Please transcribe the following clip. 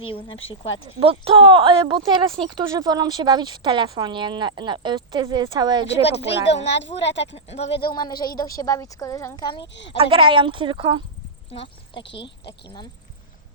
Na przykład. Bo teraz niektórzy wolą się bawić w telefonie, w te całe gry Na przykład popularne. wyjdą na dwór, a tak powiedzą mamie, że idą się bawić z koleżankami. A grają tylko. No, taki mam.